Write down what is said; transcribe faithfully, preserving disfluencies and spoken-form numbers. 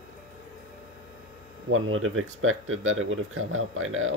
One would have expected that it would have come out by now.